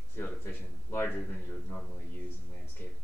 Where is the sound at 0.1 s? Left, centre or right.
Left.